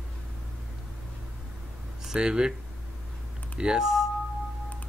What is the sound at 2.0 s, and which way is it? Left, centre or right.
Speech, centre.